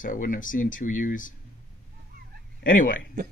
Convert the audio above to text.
So I wouldn't have seen two U's. Anyway.